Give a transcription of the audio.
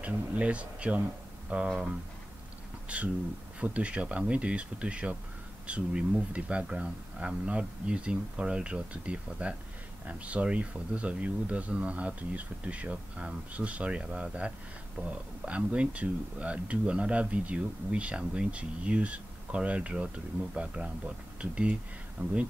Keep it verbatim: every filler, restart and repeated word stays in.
Let's jump um, to Photoshop. I'm going to use Photoshop to remove the background. I'm not using CorelDRAW today for that. I'm sorry for those of you who doesn't know how to use Photoshop. I'm so sorry about that, but I'm going to uh, do another video which I'm going to use CorelDRAW to remove background. But today I'm going